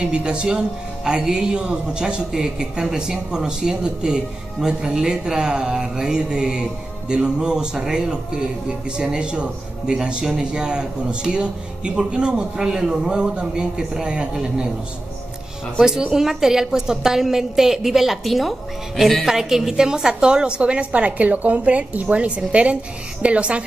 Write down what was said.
Invitación a aquellos muchachos que están recién conociendo nuestras letras a raíz de los nuevos arreglos que se han hecho de canciones ya conocidas, y por qué no mostrarles lo nuevo también que trae Ángeles Negros. Pues un material pues totalmente Vive Latino, para que invitemos a todos los jóvenes para que lo compren y bueno, y se enteren de Los Ángeles.